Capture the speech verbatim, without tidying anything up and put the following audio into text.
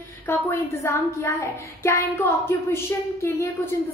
का कोई इंतजाम किया है? क्या इनको ऑक्यूपेशन के लिए कुछ इंतजाम?